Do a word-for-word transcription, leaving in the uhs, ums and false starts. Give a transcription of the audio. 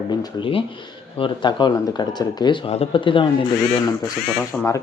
அப்படின்னு சொல்லி ஒரு தகவல் வந்து கிடச்சிருக்கு. ஸோ அதை பற்றி தான் வந்து இந்த வீடியோ நம்ம பேச போகிறோம். ஸோ மறக்க.